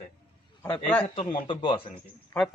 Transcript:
হয়, এই ক্ষেত্ৰত মন্তব্য আছে নেকি? হয়।